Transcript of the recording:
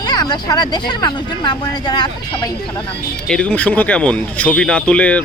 আমরা সারা দেশের মানুষজন, মা বোনেরা যারা আছেন সবাই ইনশাল্লাহ নামবো। এরকম সংখ্যা কেমন ছবি না তুলে?